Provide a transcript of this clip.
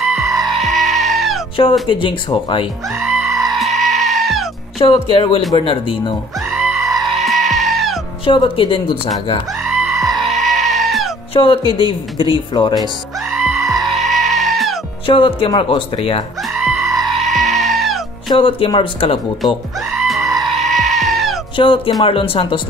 Shoutout kay Jinx Hawkeye. Shoutout kay Erwel Bernardino. Shoutout kay Den Gonzaga. Shoutout kay Dave Dre Flores. Shoutout kay Mark Austria. Shoutout kay Marbs Kalabutok. Shoutout kay Marlon Santos.